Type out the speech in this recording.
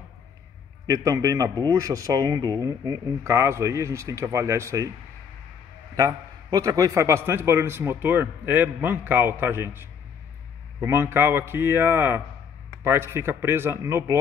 E também na bucha, só um caso aí, a gente tem que avaliar isso aí, tá? Outra coisa que faz bastante barulho nesse motor é mancal, tá, gente? O mancal aqui é a parte que fica presa no bloco.